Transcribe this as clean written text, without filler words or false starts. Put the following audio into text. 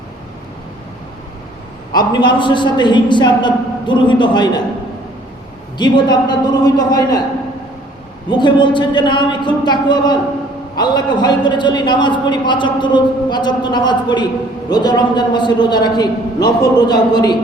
আপনি মানুষের সাথে হিংসা আপনার দূরীভূত হয় না, গীবত আপনার দূরীভূত হয় না। মুখে বলছেন যে না আমি খুব তাকওয়াবান, আল্লাহকে ভয় করে চলি, নামাজ পড়ি, পাঁচ ওয়াক্ত নামাজ পড়ি, রোজা রমজান মাসে রোজা রাখি, নফল রোজাও করি।